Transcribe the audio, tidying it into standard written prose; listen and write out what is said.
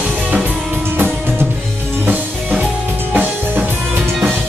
(no speech)